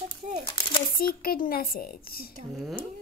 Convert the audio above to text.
What's this? The secret message.